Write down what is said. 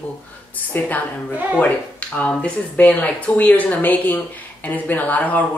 To sit down and record it. This has been like 2 years in the making, and it's been a lot of hard work.